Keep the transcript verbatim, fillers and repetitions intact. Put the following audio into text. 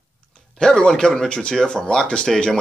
Hey everyone, Kevin Richards here from Rock the Stage N.